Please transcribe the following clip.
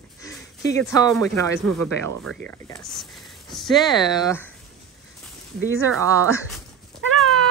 He gets home, we can always move a bale over here, I guess. So these are all, hello!